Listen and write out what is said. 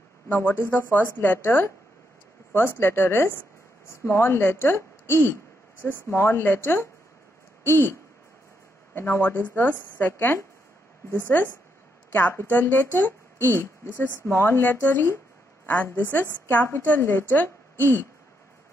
Now what is the first letter? The first letter is small letter E. So small letter E. And now what is the second? This is capital letter E. This is small letter E and this is capital letter E.